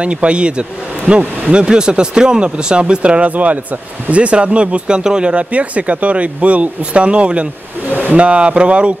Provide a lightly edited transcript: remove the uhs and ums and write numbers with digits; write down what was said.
Не поедет. Ну и плюс это стрёмно, потому что она быстро развалится. Здесь родной буст-контроллер Apexi, который был установлен на праворукую.